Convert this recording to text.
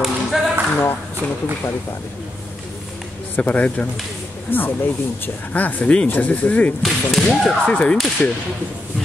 No, sono tutti pari pari. Se pareggiano. No. Se lei vince. Ah, se vince, sì. Se vince, sì, se vince sì.